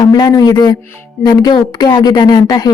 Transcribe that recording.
ಸಂಬಳನೂ ಇದೆ, ನನಗೆ ಒಪ್ಪಿಗೆ ಆಗಿದ್ದಾನೆ ಅಂತ.